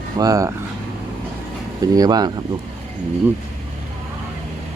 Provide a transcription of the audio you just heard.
ว่า เป็นยังไงบ้างครับดู